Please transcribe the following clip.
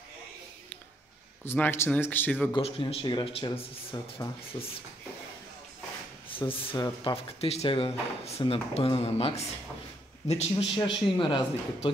Ако знаех, че днес ще идва Гошко, нямаше да игра вчера с това, с павката и щях да се напъна на макс. Не, че имаше, ще има разлика. Той